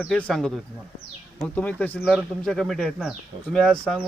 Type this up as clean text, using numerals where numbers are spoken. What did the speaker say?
तेच सांगत होते मला. मग तुम्ही तहसीलदार, तुमच्या कमिटी आहेत ना, तुम्ही आज सांगू.